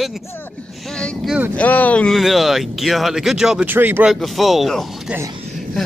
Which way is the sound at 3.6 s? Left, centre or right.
Right.